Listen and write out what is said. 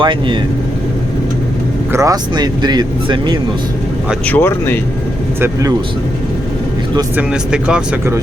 Комбайні красний дріт — це мінус, а чорний — це плюс. І хто з цим не стикався, коротше,